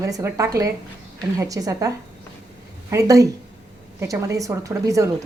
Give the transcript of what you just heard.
वगैरे सगळं टाकलं आहे आणि ह्याचेच आता आणि दही त्याच्यामध्ये हे थोडं थोडं भिजवलं होतं.